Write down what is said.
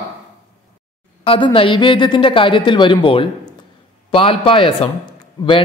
അത് നൈവേദ്യത്തിന്റെ കാര്യത്തിൽ വരുമ്പോൾ പാൽപ്പായസം,